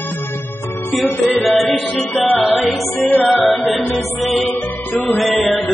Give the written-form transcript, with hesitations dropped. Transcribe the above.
क्यों तेरा रिश्ता इस आंगन से, तू है।